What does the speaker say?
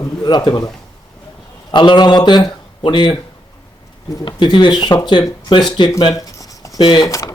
রাতেবেলা। আল্লাহর রহমতে উনি পৃথিবীর সবচেয়ে বেস্ট ট্রিটমেন্ট পেয়ে।